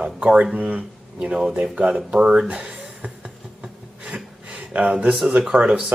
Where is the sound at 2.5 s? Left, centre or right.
Right.